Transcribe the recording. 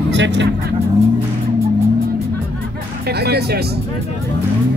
Check, check. Check, mic test.